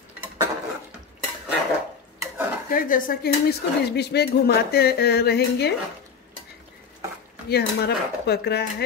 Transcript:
जैसा कि हम इसको बीच बीच में घुमाते रहेंगे, ये हमारा पक रहा है।